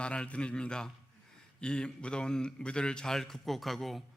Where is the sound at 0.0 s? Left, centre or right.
Left; by 4.0 s centre.